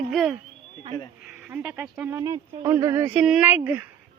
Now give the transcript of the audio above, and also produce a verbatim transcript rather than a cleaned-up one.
అంత కష్టంలోనే వచ్చాయి. ఉంటుంది చిన్న ఎగ్.